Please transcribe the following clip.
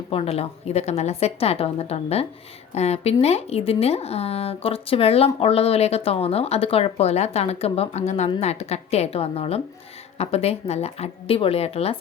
ഇപ്പോൾ ഉണ്ടല്ലോ ഇതൊക്കെ നല്ല സെറ്റായിട്ട് വന്നിട്ടുണ്ട്. പിന്നെ ഇതിന് കുറച്ച് വെള്ളം ഉള്ളതുപോലെയൊക്കെ തോന്നും, അത് കുഴപ്പമില്ല. തണുക്കുമ്പം അങ്ങ് നന്നായിട്ട് കട്ടിയായിട്ട് വന്നോളും. അപ്പോൾ ദേ നല്ല അടിപൊളിയായിട്ടുള്ള.